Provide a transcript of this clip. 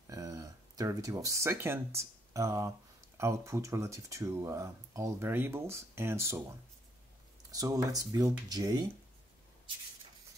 Derivative of second output relative to all variables, and so on. So let's build J.